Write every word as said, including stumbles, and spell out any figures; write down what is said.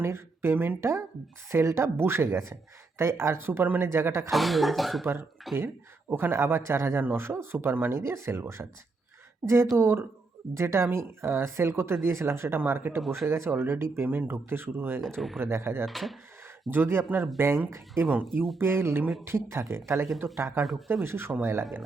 পেমেন্টটা সেলটা বসে গেছে, তাই আর সুপারম্যানের জায়গাটা খালি হয়ে গেছে সুপার পের, ওখানে আবার চার হাজার নশো সুপার মানি দিয়ে সেল বসাচ্ছে। যেহেতু ওর যেটা আমি সেল করতে দিয়েছিলাম সেটা মার্কেটে বসে গেছে, অলরেডি পেমেন্ট ঢুকতে শুরু হয়ে গেছে, উপরে দেখা যাচ্ছে। যদি আপনার ব্যাংক এবং ইউপিআই লিমিট ঠিক থাকে তাহলে কিন্তু টাকা ঢুকতে বেশি সময় লাগে না।